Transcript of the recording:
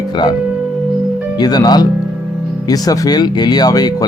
இதனால் இசபேல் எலியாவை கொல்ல